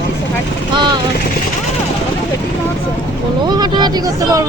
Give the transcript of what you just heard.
হ্যাঁ, কোনো হাঁটাহাঁটি করতে পারবো।